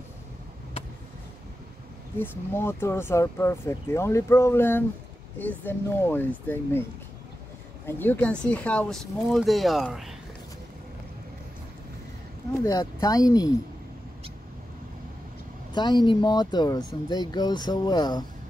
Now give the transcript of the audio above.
These motors are perfect. The only problem is the noise they make. And you can see how small they are. Oh, they are tiny, tiny motors, and they go so well.